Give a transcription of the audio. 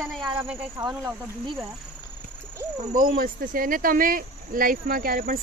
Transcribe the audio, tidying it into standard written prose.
અને યાર, અમે કંઈ ખાવાનું લાવતા ભૂલી ગયા, પણ બહુ મસ્ત છે. અને તમે લાઈફમાં ક્યારે પણ.